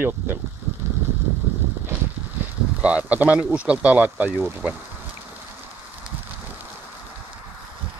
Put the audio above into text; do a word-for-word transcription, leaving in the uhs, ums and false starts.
Harjoittelu. Kaipa tämä nyt uskaltaa laittaa YouTubeen.